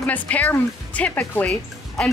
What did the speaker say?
Pair typically, and